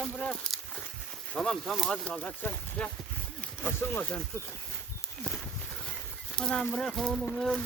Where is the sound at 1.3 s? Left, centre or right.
Centre.